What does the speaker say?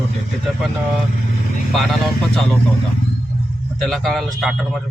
होते, तिथे पण पाना लावून पण चालवत नव्हता. मग त्याला कळालं स्टार्टरमध्ये.